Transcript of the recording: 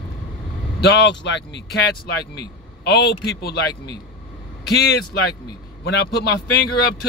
Dogs like me, cats like me, old people like me, kids like me. When I put my finger up to